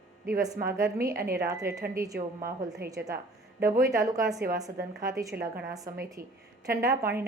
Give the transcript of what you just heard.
દિવસમાં ગરમી અને રાત્રે ઠંડી જેવો માહોલ થઈ જતા ડભોઈ તાલુકા સેવા સદન ખાતે છેલ્લા ઘણા સમયથી ઠંડા પાણીના.